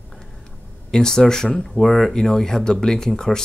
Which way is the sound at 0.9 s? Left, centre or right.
Centre.